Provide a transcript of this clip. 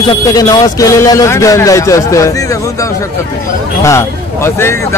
शकतं की नवस केलेल्यालाच घेऊन जायचं असते? असेही घेऊन जाऊ शकता तुम्ही. असे.